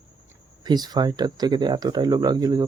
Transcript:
Fish fritter থেকে এতটাই লোভ লাগছিল। তো।